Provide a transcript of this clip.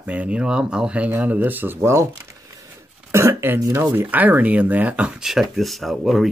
Man. You know, I'll hang on to this as well. And you know, the irony in that, oh, check this out. What do we